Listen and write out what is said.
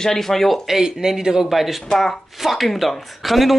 Zei hij van, joh, hey, neem die er ook bij. Dus pa, fucking bedankt. Ik ga nu de